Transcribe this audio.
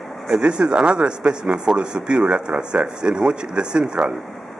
This is another specimen for the superior lateral surface in which the central